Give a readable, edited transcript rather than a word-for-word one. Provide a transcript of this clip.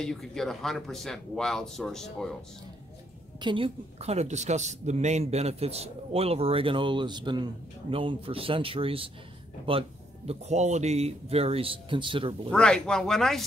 You could get 100% wild source oils. Can you kind of discuss the main benefits? Oil of oregano has been known for centuries, but the quality varies considerably. Right. Well, when I